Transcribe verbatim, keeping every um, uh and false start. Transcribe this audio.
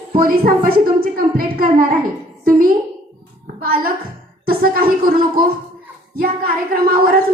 पोलिसांपाशी तुमची कंप्लेंट करणार आहे. तुम्ही बालक, तसं काही करू नको. या कार्यक्रमावरच.